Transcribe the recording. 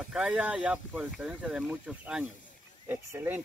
Pacaya ya por experiencia de muchos años. Excelente.